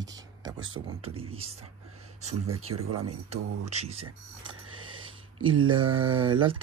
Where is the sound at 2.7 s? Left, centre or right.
Right.